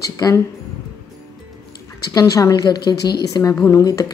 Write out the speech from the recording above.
Chicken शामिल करके जी इसे मैं भूनूंगी।